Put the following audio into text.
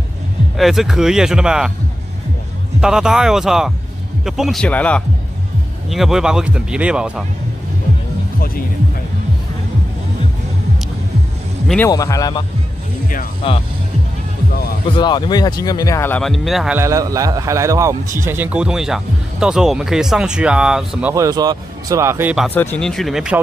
哎，这可以啊，兄弟们，哒哒哒呀！我操，要蹦起来了，你应该不会把我给整逼裂吧？我操！靠近一点，快一点。明天我们还来吗？明天啊？啊，不知道啊。不知道，你问一下金哥，明天还来吗？你明天还来的话，我们提前先沟通一下，到时候我们可以上去啊，什么或者说是吧？可以把车停进去里面飘。